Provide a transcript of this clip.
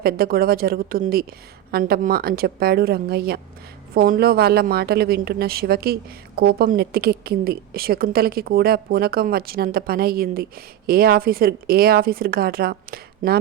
పెద్ద గొడవ జరుగుతుంది అంటమ్మా అని చెప్పాడు రంగయ్య. ఫోన్లో వాళ్ళ మాటలు వింటున్న శివకి కోపం నెత్తికెక్కింది. శకుంతలకి కూడా పూనకం వచ్చినంత పని అయ్యింది. ఏ ఆఫీసర్ గాడ్రా? నా